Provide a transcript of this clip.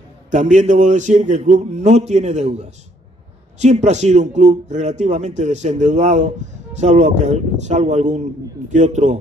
También debo decir que el club no tiene deudas. Siempre ha sido un club relativamente desendeudado, salvo algún que otro.